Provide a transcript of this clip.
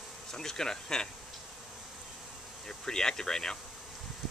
So I'm just gonna, they're pretty active right now.